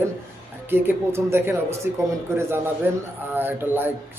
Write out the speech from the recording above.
আর কে কে প্রথম দেখেন অবশ্যই কমেন্ট করে জানাবেন, আর একটা লাইক।